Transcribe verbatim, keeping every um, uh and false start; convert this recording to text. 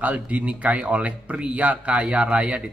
Dinikahi oleh pria kaya raya di.